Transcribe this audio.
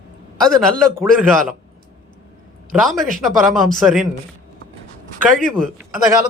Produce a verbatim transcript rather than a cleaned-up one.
அது நல்ல குளிர்காலம். ராமகிருஷ்ண பரமஹம்சரின் கழிவு அந்த காலத்தில்.